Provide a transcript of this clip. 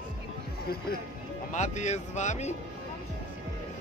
A Mati jest z wami?